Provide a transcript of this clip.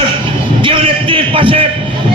প্রিয় নেত্রীর পাশে।